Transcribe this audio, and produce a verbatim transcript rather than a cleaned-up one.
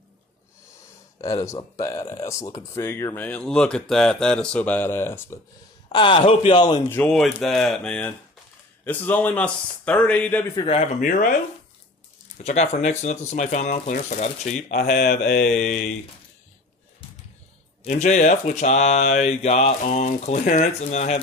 That is a badass looking figure, man. Look at that. That is so badass. But I hope y'all enjoyed that, man. This is only my third A E W figure. I have a Miro, which I got for next to nothing. Somebody found it on clearance, so I got it cheap. I have a M J F, which I got on clearance, and then I have